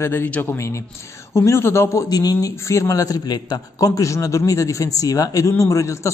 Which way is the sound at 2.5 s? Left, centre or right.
Left.